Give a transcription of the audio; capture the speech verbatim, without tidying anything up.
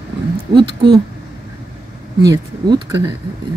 Утку. Нет, утка.